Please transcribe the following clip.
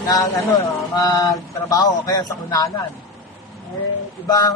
Ng ano, magtrabaho o kaya sa Cunanan. Eh, iba ang